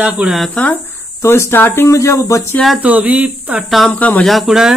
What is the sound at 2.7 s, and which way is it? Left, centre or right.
Speech, centre.